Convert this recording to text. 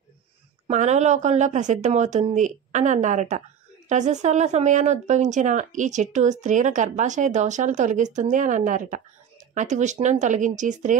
మానవలోకంలో ప్రసిద్ధమవుతుంది అని అన్నారట. రజస్వల సమయాన్ని ఉద్భవించిన ఈ చెట్టు స్త్రీల గర్భాశయ దోషాలు తొలగిస్తుంది అని అన్నారట. అతి ఉష్ణం తొలగించి స్త్రీ